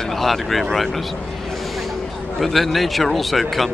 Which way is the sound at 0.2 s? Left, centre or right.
Centre.